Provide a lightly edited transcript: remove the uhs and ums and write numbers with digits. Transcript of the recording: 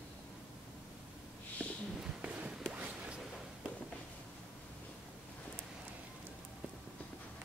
是。